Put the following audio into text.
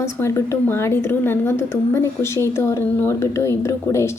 ಮಾಡಿಬಿಟ್ಟು ಮಾಡಿದರು. ನನಗಂತೂ ತುಂಬಾ ಖುಷಿ ಆಯಿತು ಅವ್ರನ್ನ ನೋಡಿಬಿಟ್ಟು. ಇಬ್ಬರು ಕೂಡ ಎಷ್ಟು.